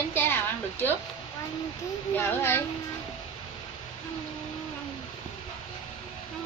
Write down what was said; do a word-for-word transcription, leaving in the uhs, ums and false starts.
Trái nào ăn được trước? Giờ đi.